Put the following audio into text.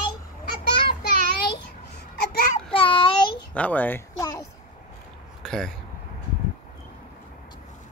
That way. Yes. Okay.